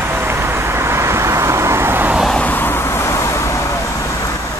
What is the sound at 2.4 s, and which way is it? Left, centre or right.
Vehicle, left.